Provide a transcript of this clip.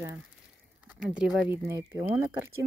Древовидные пионы, картинка.